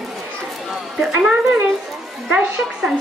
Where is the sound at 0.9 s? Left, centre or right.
Centre.